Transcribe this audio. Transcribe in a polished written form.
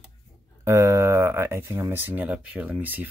I think I'm messing it up here. Let me see if